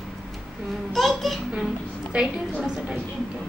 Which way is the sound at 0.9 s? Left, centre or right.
Centre.